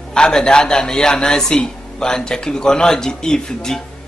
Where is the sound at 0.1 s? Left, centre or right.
Centre.